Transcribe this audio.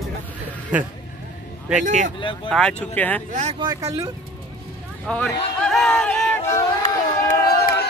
देखिए आ चुके हैं ब्लैक बॉय कल्लू। और।